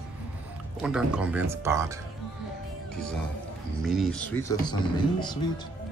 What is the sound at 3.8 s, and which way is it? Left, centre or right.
Speech, centre.